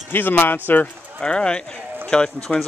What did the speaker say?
He's a monster. All right. Kelly from Twins.